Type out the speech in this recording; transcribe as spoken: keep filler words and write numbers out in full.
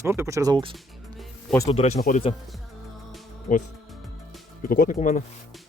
Шнур, типу, через A U X. Ось тут, до речі, знаходиться ось підлокотник у мене.